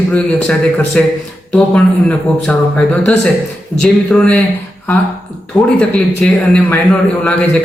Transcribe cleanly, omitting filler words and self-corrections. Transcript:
પ્રયોગ એકસાથે કરશે તો પણ એમને ખૂબ સારો ફાયદો થશે. જે મિત્રોને આ થોડી તકલીફ છે અને માઇનોર એવું લાગે છે.